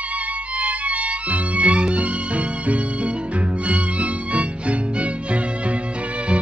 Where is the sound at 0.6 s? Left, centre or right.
Right.